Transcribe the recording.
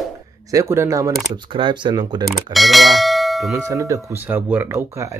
Sai ku danna mana subscribe, sannan ku danna ƙararrawa domin sanar da ku sabuwar ɗauka a.